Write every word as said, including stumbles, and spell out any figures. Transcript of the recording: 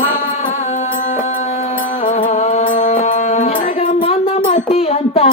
ನಿನಗ ಮನ್ನ ಮತಿ ಅಂತ.